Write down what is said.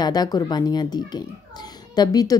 ज़्यादा कुर्बानियाँ दी गई। तभी तो।